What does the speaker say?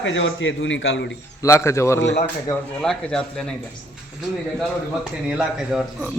लाखाच्या वरती आहे दोन्ही कालोडी. हो, लाखाच्या वरले. लाखाच्या वरती, लाखाच्या आतल्या नाही त्या. दोन्ही कालोडी बघते नाही, लाखाच्या वरती.